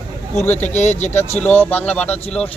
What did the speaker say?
পূর্বে থেকে যেটা ছিল বাংলা বাটা ছিল।